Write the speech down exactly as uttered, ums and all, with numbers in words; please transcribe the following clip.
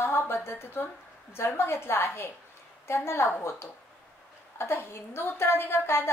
पद्धतीतून जन्म घेतला आहे त्यांना लागू होतो. आता हिंदू उत्तराधिकार कायदा.